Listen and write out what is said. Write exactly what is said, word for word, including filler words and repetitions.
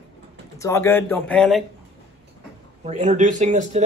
It's all good. Don't panic. We're introducing this today.